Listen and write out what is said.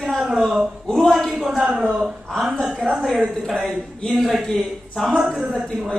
உருவாக்கி கொண்டார்களோ அந்த கிரந்த எழுத்துக்களை இன்றைக்கு சமஸ்கிருதத்தினுடைய.